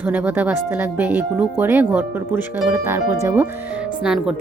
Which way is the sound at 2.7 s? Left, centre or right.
Right.